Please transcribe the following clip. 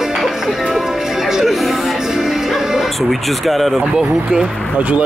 So we just got out of Humble Hookah. How'd you like?